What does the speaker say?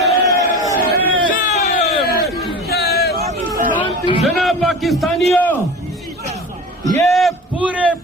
सुना पाकिस्तानियों, ये पूरे।